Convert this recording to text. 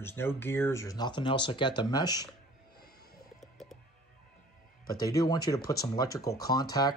There's no gears, there's nothing else like that to mesh. But they do want you to put some electrical contact.